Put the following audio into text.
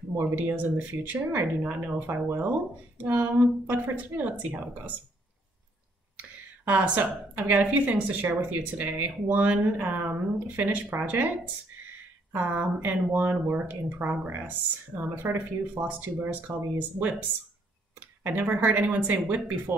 more videos in the future. I do not know if I will, but for today, let's see how it goes. So I've got a few things to share with you today. One finished project and one work in progress. I've heard a few Flosstubers call these whips. I'd never heard anyone say whip before.